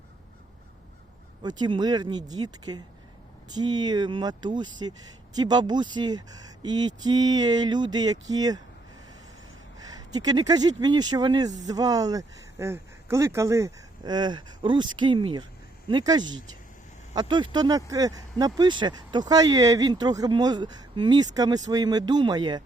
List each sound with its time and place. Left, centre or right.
1.4 s speech: centre
10.1 s speech: centre